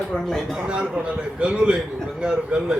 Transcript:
బంగారు కొండలు, గల్లులైనవి, బంగారు గల్లు.